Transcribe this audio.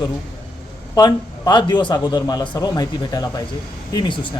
करू, पण 5 दिवस अगोदर मला सर्व माहिती भेटायला पाहिजे, ही मी सूचना.